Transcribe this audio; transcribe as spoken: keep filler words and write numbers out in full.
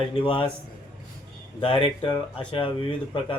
निवास, डायरेक्टर अशा विविध प्रकार.